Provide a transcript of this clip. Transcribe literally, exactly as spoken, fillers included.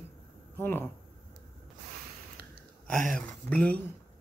Hold on. I have blue.